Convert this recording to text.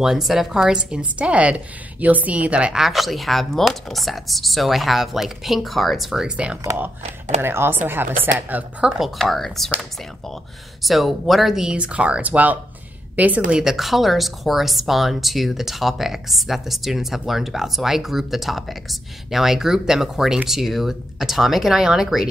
One set of cards. Instead, you'll see that I actually have multiple sets. So I have like pink cards, for example, and then I also have a set of purple cards, for example. So what are these cards? Well, basically the colors correspond to the topics that the students have learned about. So I group the topics. Now I group them according to atomic and ionic radii.